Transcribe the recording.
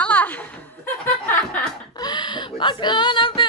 Olha lá. Bacana,